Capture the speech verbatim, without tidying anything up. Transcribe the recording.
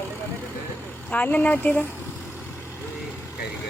കാലിനെന്നാ പറ്റിയത്? കരിക.